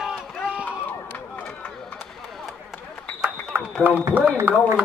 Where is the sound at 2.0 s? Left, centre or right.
Centre.